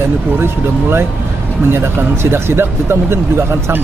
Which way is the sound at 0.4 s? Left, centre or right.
Right.